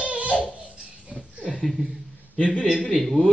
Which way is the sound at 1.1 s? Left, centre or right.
Centre.